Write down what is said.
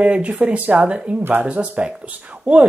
diferenciada em vários aspectos. Hoje